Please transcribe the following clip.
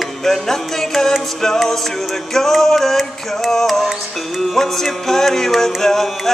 But nothing comes close to the Golden Coast. Once you party with us.